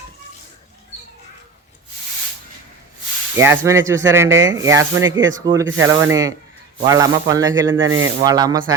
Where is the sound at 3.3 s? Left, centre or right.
Centre.